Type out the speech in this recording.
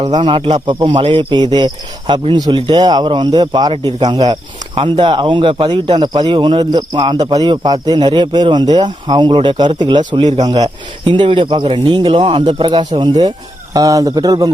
தான் நாட்டில் அப்பப்போ மழையே பெய்யுது அப்படின்னு சொல்லிட்டு அவரை வந்து பாராட்டியிருக்காங்க. அந்த அவங்க பதிவிட்ட அந்த பதிவை உணர்ந்து அந்த பதிவை பார்த்து நிறைய பேர் வந்து அவங்களுடைய கருத்துக்களை சொல்லியிருக்காங்க. இந்த வீடியோ பார்க்குற நீங்களும் அந்த பிரகாஷை வந்து அந்த பெட்ரோல் பங்க்.